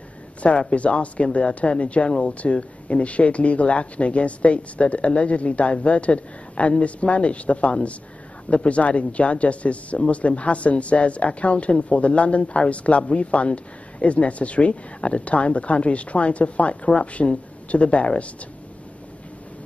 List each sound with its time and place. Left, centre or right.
0.4 s speech: left